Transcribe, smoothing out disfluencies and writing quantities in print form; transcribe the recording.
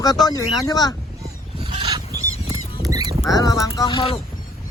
กระต้นอยู่ในนั้นใช่ป่ะ มาบังกล้องพ่อลูก